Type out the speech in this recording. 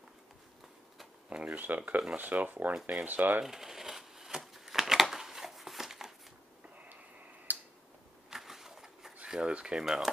I'm just without cutting myself or anything inside. See how this came out.